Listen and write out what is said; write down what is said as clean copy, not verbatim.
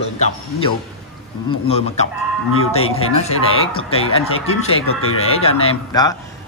Lượng cọc, ví dụ một người mà cọc nhiều tiền thì nó sẽ rẻ cực kỳ, anh sẽ kiếm xe cực kỳ rẻ cho anh em đó.